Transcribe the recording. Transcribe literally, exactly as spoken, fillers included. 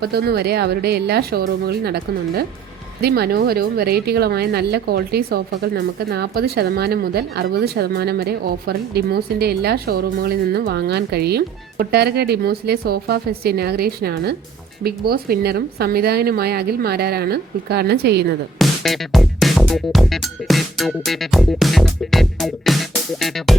മുപ്പത്തൊന്ന് വരെ അവരുടെ എല്ലാ ഷോറൂമുകളിൽ നടക്കുന്നുണ്ട്. അതിമനോഹരവും വെറൈറ്റികളുമായ നല്ല ക്വാളിറ്റി സോഫകൾ നമുക്ക് നാൽപ്പത് ശതമാനം മുതൽ അറുപത് ശതമാനം വരെ ഓഫറിൽ ഡിമോസിന്റെ എല്ലാ ഷോറൂമുകളിൽ നിന്നും വാങ്ങാൻ കഴിയും. Kottarakkara ഡിമോസിലെ sofa fest ഇനാഗ്രേഷനാണ്. Big boss വിന്നറും സംവിധായകനുമായ അഖിൽ മാരാരാണ് ഉദ്ഘാടനം ചെയ്യുന്നത്.